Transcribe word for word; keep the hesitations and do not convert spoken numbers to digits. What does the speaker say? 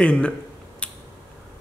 In.